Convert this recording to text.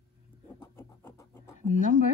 Number.